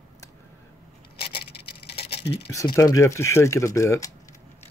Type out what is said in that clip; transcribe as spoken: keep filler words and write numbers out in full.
Sometimes you have to shake it a bit.